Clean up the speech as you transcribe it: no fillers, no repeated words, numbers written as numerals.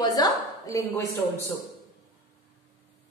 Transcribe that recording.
Was a linguist also.